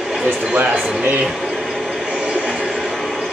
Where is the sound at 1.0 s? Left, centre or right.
Right.